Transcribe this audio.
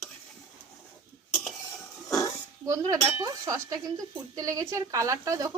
বন্ধুরা দেখো সসটা কিন্তু ফুটতে লেগেছে, আর কালারটাও দেখো।